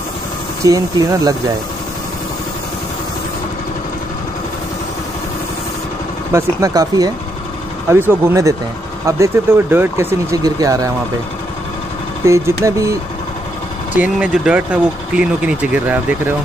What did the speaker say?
Chain cleaner लग जाए। बस इतना काफ़ी है। अब इसको घूमने देते हैं। आप देख सकते हो डर्ट कैसे नीचे गिर के आ रहा है वहाँ पे। तो जितना भी चेन में जो डर्ट था वो क्लीन होके नीचे गिर रहा है, आप देख रहे हो।